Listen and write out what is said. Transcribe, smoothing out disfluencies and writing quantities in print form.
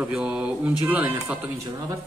Proprio un ciclone mi ha fatto vincere una partita.